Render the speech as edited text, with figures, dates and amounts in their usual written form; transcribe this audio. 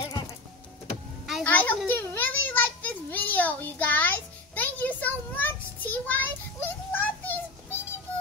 I hope you really like this video, you guys. Thank you so much, TY. We love these.